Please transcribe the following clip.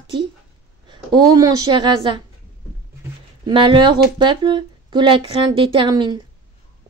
Ô mon cher Asa, malheur au peuple que la crainte détermine.